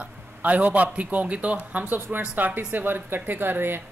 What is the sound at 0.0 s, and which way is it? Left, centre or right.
A man's voice, right.